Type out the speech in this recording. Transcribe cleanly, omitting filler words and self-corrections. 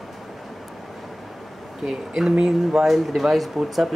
Okay, in the meanwhile the device boots up.